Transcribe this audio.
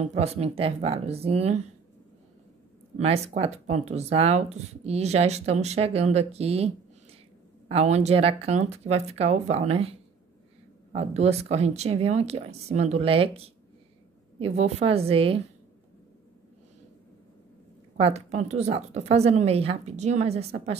No próximo intervalozinho, mais 4 pontos altos, e já estamos chegando aqui aonde era canto, que vai ficar oval, né? Ó, duas correntinhas, vem aqui, ó, em cima do leque. Eu vou fazer 4 pontos altos. Tô fazendo meio rapidinho, mas essa parte.